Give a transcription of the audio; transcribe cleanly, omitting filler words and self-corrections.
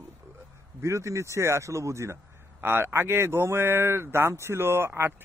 বিরতি নিচ্ছে আসলে বুঝি না। আর আগে গমের দাম ছিল 8।